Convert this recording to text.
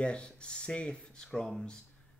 Get safe scrums.